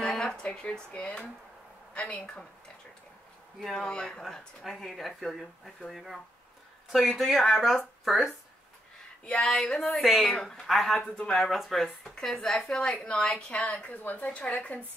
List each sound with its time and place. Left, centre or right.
0.1 s a sound: centre
0.4 s speech: centre
3.6 s speech: centre
4.6 s speech: centre
9.2 s speech: centre
9.5 s speech: centre
11.0 s speech: centre
11.3 s speech: centre; by 14.5 s left